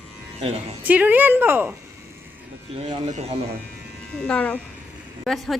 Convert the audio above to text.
এই দেখো। চিরুনি আনবো? চিরুনি আনলে তো ভালো হয়। দাঁড়াও। ব্যাস।